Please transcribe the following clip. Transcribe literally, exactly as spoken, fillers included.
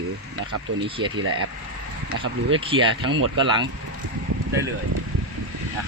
นะครับ ตัวนี้เคลียร์ทีละแอป นะครับ หรือว่าเคลียร์ทั้งหมดก็ล้าง ได้เลย นะ